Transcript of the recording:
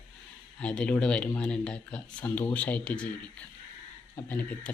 അതിലൂടെ വരുമാനം ഉണ്ടാക്കുക, സന്തോഷമായിട്ട് ജീവിക്കുക. അപ്പം എനിക്ക് ഇത്ര.